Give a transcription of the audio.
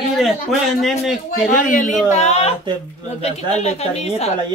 Y después, nene, queriendo darle cariñito a la.